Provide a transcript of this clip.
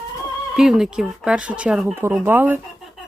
Півників в першу чергу порубали.